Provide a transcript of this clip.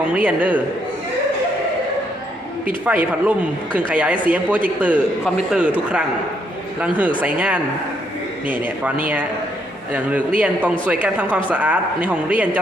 องเรียนเด้อ ปิดไฟพัดลมเครื่องขยายเสียงโปรเจคเตอร์คอมพิวเตอร์ทุกครั้งหลังเลิกใช้งาน เนี่ยตอนนี้ฮะ หลังเลิกเรียนต้องช่วยกันทำความสะอาดในห้องเรียน